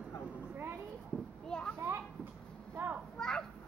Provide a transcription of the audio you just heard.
Ready? Yeah. Set. Go. What?